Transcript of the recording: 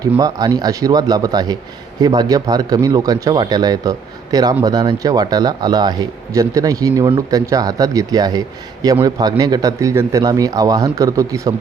पाठिंबा आणि आशीर्वाद लाभत आहे. हे भाग्य फार कमी लोकांच्या वाट्याला येतं, ते राम भदानांच्या वाट्याला आलं आहे. जनतेनं ही निवडणूक त्यांच्या हातात घेतली आहे. यामुळे फागणे गटातील जनतेला मी आवाहन करतो की.